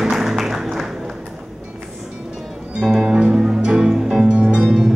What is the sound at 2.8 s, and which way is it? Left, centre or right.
Music, centre.